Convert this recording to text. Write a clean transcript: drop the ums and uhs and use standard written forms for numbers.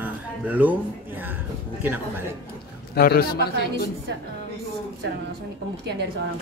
Belum, ya mungkin aku balik. Harus Apakah ini secara langsung ini pembuktian dari seorang